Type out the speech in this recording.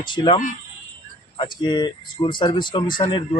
ছিলাম। আজকে school service কমিশনের দু